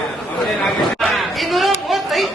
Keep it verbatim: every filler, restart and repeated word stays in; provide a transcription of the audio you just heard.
ಇನ್ನೂರ ಮೂವತ್ತೈದು.